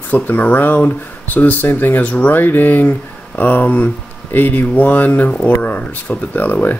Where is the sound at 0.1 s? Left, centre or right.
Left.